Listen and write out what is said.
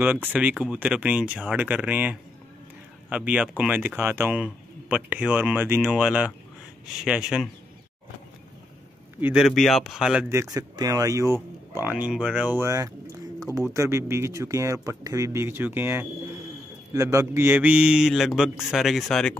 लगभग सभी कबूतर अपनी झाड़ कर रहे हैं। अभी आपको मैं दिखाता हूँ पट्ठे और मदीनों वाला सेशन। इधर भी आप हालत देख सकते हैं भाई, वो पानी भरा हुआ है, कबूतर भी भीग चुके हैं और पट्ठे भी भीग चुके हैं। लगभग ये भी लगभग सारे के सारे।